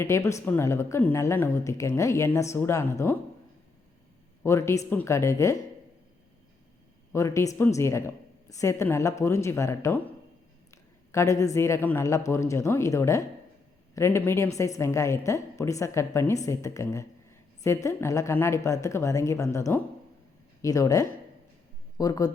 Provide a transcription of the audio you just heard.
Table spoon அளவுக்கு நல்லெண்ணெய் ஊற்றிக்கங்க. எண்ணெய் சூடானதும் 1 டீஸ்பூன் கடுகு, 1 டீஸ்பூன் சீரகம் சேர்த்து நல்லா பொரிஞ்சு வரட்டும். கடுகு சீரகம் நல்லா பொரிஞ்சதும் இதோட 2 மீடியம் சைஸ் வெங்காயத்தை பொடிசாக கட் பண்ணி சேர்த்துக்கங்க. சேர்த்து நல்லா கண்ணாடி பதத்துக்கு வதங்கி வந்ததும் இதோட ஒரு கொத்து.